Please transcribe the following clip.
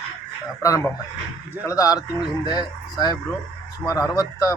ಪ್ರಾರಂಭ ಮಾಡಿದ್ವಿ. ಕಳೆದ 6 ತಿಂಗಳ ಹಿಂದೆ ಸಾಹೇಬರು ಸುಮಾರು 60.